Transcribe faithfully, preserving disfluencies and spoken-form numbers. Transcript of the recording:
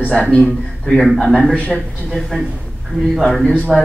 Does that mean through your a membership to different community or newsletters?